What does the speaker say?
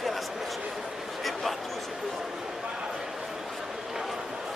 À l'Assemblée nationale et partout aussi.